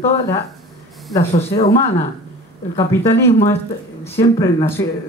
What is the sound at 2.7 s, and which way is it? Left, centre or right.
Speech, centre.